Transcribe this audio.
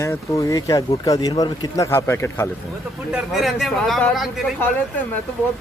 तो ये क्या गुटखा दिन भर में कितना पैकेट खा लेते हैं? वो तो खुद डरते रहते हैं, 7-8 गुटखा खा लेते हैं। मैं तो बहुत।